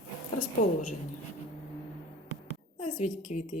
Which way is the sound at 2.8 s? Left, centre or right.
Left.